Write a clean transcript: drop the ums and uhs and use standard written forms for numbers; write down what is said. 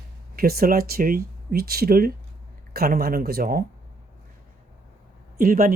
벼슬아치의 위치를 가늠하는 거죠. 일반.